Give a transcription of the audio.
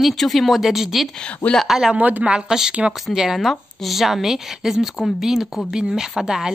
تشوفي موديل جديد ولا à la mode مع القش كيما كنت ندير أنا، jamais لازم تكون بينك وبين المحفظة.